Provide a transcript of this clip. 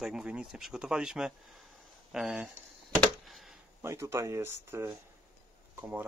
Tak jak mówię, nic nie przygotowaliśmy. No i tutaj jest komora.